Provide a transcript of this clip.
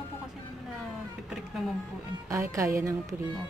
Po kasi naman na piprick naman po eh. Ay, kaya ng prick.